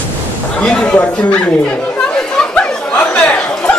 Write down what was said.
Gidiba kilimi.